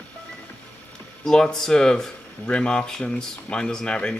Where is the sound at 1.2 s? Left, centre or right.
Centre.